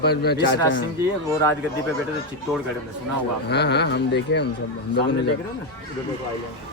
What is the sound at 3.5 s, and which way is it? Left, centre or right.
Speech, left.